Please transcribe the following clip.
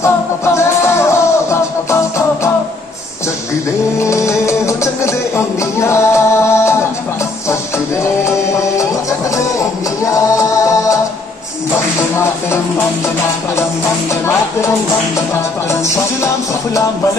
चक दे हो चक दे इंडिया, चक दे हो चक दे इंडिया। वंदे मातरम, वंदे मातरम, वंदे मातरम, वंदे मातरम। सुजलाम सुफलाम।